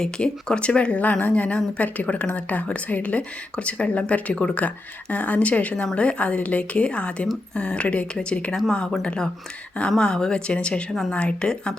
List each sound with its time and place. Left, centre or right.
0.0 s a woman's voice: centre